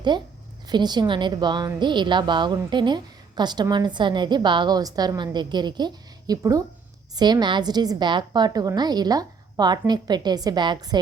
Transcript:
Finishing అనేది బాగుంది. ఇలా బాగుంటేనే కస్టమర్స్ అనేది బాగా వస్తారు మన దగ్గరికి. ఇప్పుడు same as it is back part కూడా ఇలా పాట్ నెక్ పెట్టేసి బ్యాక్ సైడ్.